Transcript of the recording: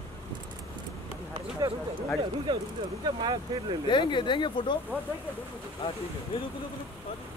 रुक जा, रुक जा, रुक जा, रुक जा, रुक जा, मारा फिर ले ले। देंगे देंगे फोटो। हाँ ठीक है। रुक रुक रुक।